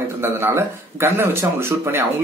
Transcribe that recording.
இருந்ததுனால கன்னை வச்சு அவங்களை ஷூட் பண்ணி அவங்க.